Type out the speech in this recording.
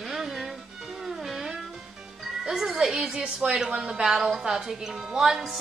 This is the easiest way to win the battle without taking one